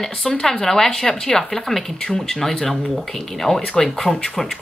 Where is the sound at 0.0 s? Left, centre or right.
Centre.